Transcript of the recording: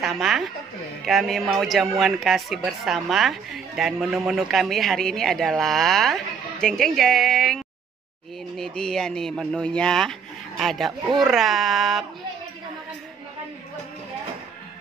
Sama, kami mau jamuan kasih bersama dan menu-menu kami hari ini adalah jeng jeng jeng. Ini dia nih menunya, ada urap.